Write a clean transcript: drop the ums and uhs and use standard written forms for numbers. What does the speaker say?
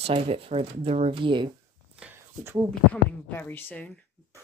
Save it for the review, which will be coming very soon.